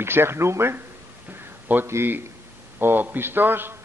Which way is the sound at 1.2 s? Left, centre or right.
Right.